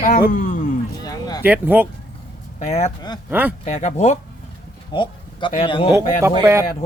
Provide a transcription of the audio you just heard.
ตั้ม 76 8 ฮะ 8 กับ 6 6 กับ 8 6 6 กับ 8 8